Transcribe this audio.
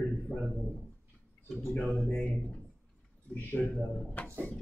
Pretty friendly. So if you know the name, you should know.